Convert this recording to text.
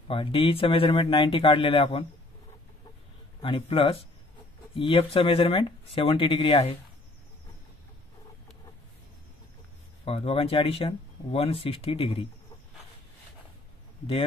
डीईचं measurement 90 काढलेलं आहे आपण आणि प्लस EFचं मेजरमेंट 70 डिग्री आहे. दोघांची ॲडिशन 160 डिग्री.